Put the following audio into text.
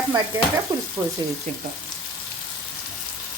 మగ్గాక పులుసు పోసేయచ్చు ఇంకా.